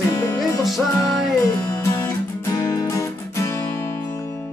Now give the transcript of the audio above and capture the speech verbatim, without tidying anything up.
Sempre indietro sai.